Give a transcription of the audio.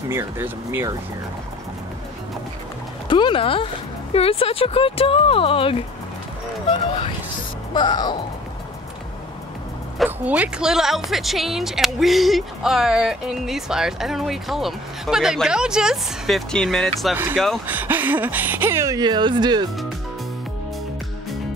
Mirror. There's a mirror here. Boona, you're such a good dog. Wow. Quick little outfit change, and we are in these flowers. I don't know what you call them, but they're gorgeous. 15 minutes left to go. Hell yeah, let's do it.